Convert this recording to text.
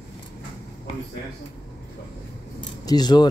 Com licença. Tesoura.